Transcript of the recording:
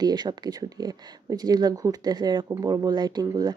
দিয়ে সব কিছু দিয়ে, ওই যে যেগুলো ঘুরতেছে এরকম বড় বড় লাইটিংগুলো।